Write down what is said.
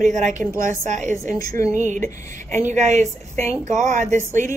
That I can bless that is in true need. And you guys, thank God this lady